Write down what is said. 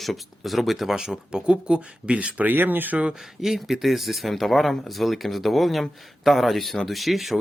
Щоб зробити вашу покупку більш приємнішою і піти зі своїм товаром з великим задоволенням та радістю на душі, що